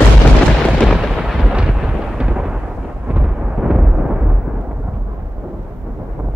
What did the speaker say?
(no speech)